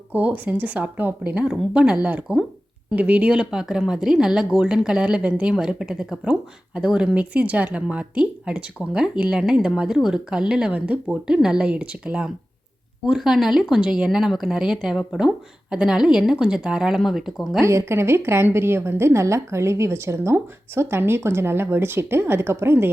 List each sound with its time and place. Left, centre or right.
0.1 s speech: right; by 17.6 s centre
17.6 s a woman's voice: right